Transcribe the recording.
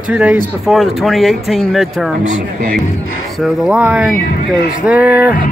2 days before the 2018 midterms. So the line goes there.